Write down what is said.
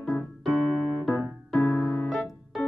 (no speech)